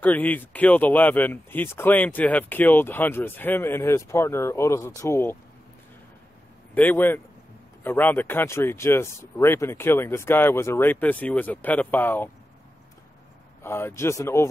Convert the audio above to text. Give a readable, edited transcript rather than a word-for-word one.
He's killed 11. He's claimed to have killed hundreds. Him and his partner, Ottis O'Toole, they went around the country just raping and killing. This guy was a rapist. He was a pedophile. Just an